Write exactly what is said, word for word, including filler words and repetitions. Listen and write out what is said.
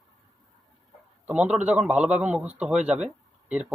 তো মন্ত্রটি যখন ভালোভাবে মুখস্থ হয়ে যাবে, এরপর।